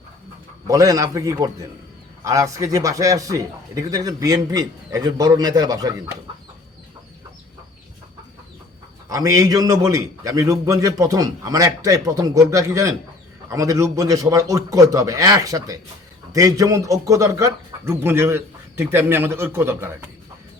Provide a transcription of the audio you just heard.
বলেন আপনি কি করতেন? আর আজকে যে বাসায় আসছি, এটা কিন্তু একজন বিএনপির একজন বড় নেতার বাসা। কিন্তু আমি এই জন্য বলি যে আমি রূপগঞ্জে প্রথম, আমার একটাই প্রথম গোলটা কি জানেন, আমাদের রূপগঞ্জে সবার ঐক্য হতে হবে একসাথে। দেশ যেমন ঐক্য দরকার, রূপগঞ্জে ঠিক তেমনি আমাদের ঐক্য দরকার আর কি।